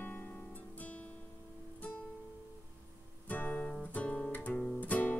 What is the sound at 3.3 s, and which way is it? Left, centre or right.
Music, left.